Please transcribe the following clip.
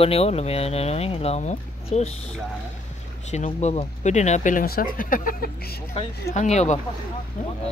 Kani oh, lumiyan na ni mo. Sus. Sinugba ba? Pwede na apil lang sa. Hangyo ba?